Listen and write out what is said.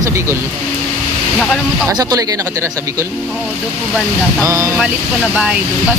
Sa Bicol? Nakalimutan ko. Ah, sa tulay kayo nakatira sa Bicol? Oo, doon po banda. Tapos may maliit po na bahay doon.